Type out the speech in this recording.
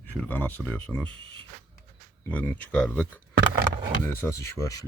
Şuradan asılıyorsunuz. Bunu çıkardık. Şimdi esas iş başlıyor.